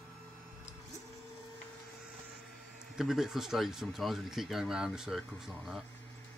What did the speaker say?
It can be a bit frustrating sometimes when you keep going round in circles like that.